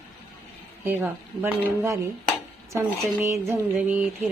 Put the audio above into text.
हे बघ, बनवून झाली चमचमीत झणझणीत.